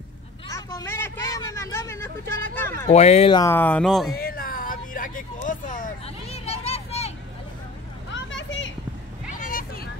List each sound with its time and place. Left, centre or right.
0.5 s speech: centre
2.9 s speech: left; by 4.1 s centre
4.1 s vehicle: left
8.1 s children playing: left
9.3 s a sound: left